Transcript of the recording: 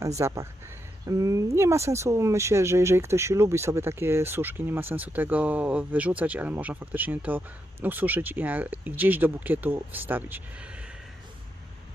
Zapach. Nie ma sensu, myślę, że jeżeli ktoś lubi sobie takie suszki, nie ma sensu tego wyrzucać, ale można faktycznie to ususzyć i gdzieś do bukietu wstawić.